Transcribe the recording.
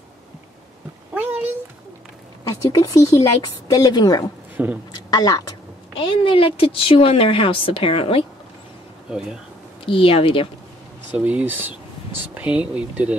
As you can see, he likes the living room a lot. And they like to chew on their house, apparently. Oh, yeah? Yeah, they do. So we use paint. We did a